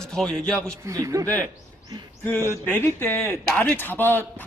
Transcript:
더 얘기하고 싶은 게 있는데 그 내릴 때 나를 잡아.